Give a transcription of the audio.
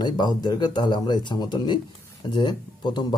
বাহুর দৈর্ঘ্য, তাহলে আমরা ইচ্ছা মতো নিই যে প্রথম।